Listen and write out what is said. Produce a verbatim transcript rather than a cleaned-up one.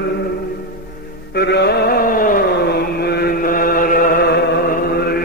Ram Narayan.